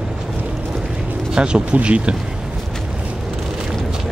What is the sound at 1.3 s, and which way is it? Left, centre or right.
Speech, right.